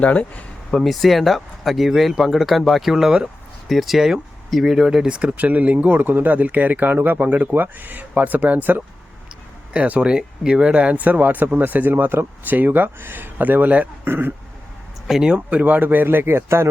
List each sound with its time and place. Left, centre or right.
0.0 s speech: left
0.7 s speech: centre; by 13.8 s right
14.0 s speech: right
15.0 s speech: centre
15.4 s speech: right